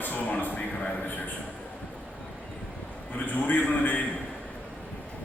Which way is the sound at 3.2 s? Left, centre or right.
Left.